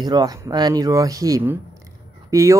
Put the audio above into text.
রহমানির রহিম। প্রিয়।